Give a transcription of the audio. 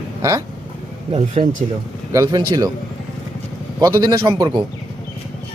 হ্যাঁ। গার্লফ্রেন্ড ছিল। গার্লফ্রেন্ড ছিল। কতদিনের সম্পর্ক?